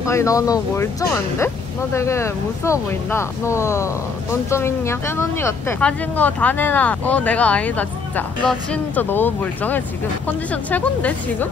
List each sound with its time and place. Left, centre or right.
0.0 s speech: centre
2.0 s speech: centre